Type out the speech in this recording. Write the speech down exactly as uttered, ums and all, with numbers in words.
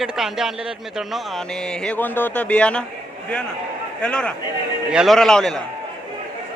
कांदे आणलेले आहेत मित्रांनो. आणि हे कोणतं होतं बियाणं? बियाणा एलोरा. येलोरा लावलेला.